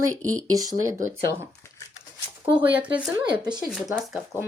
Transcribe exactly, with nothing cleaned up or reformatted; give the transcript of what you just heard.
І йшли до цього. В кого як резонує, пишіть, будь ласка, в коментарях.